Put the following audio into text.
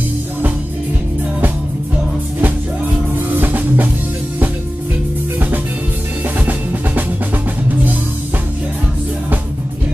(no speech)